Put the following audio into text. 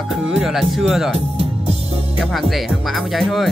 Khứ rồi là xưa rồi. Em hàng rẻ hàng mã mới cháy thôi.